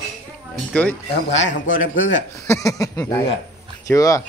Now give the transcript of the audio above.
Đám cưới. Không phải, không có đám cưới à. Đây. Chưa.